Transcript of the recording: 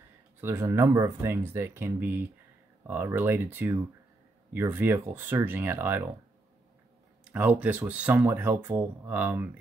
So there's a number of things that can be related to your vehicle surging at idle. I hope this was somewhat helpful.